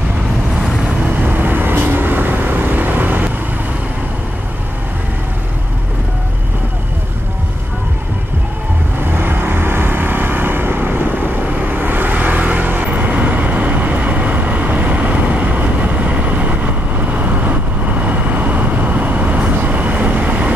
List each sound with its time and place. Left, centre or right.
0.8 s vehicle: right
9.1 s vehicle: right